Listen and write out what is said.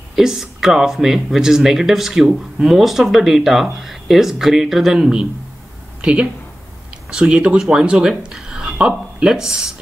इस ग्राफ में which is negative skew, most of the data is greater than mean. ठीक है, सो ये तो कुछ पॉइंट्स हो गए। अब लेट्स